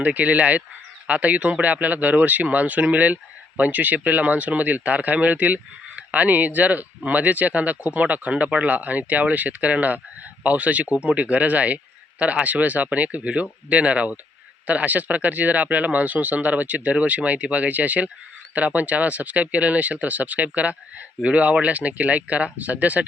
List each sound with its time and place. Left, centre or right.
0.0 s speech: right